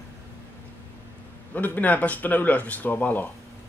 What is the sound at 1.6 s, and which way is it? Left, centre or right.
Speech, left.